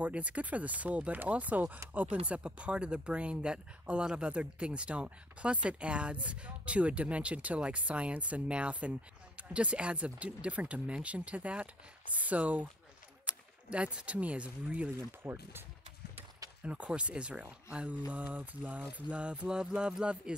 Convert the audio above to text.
It's good for the soul, but also opens up a part of the brain that a lot of other things don't. Plus it adds to a dimension to like science and math, and just adds a different dimension to that. So that to me is really important. And of course, Israel. I love, love, love, love, love, love Israel.